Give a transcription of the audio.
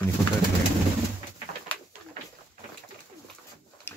Не хватает времени.